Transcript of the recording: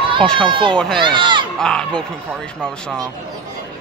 Posh come forward here. Ah, the ball couldn't quite reach Mothersole.